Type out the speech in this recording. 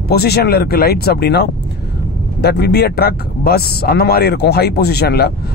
பொசிஷனில் இருக்குது லைட்ஸ் அப்படின்னா that will be a truck, bus அந்த மாதிரி இருக்கும் ஹை பொசிஷனில்.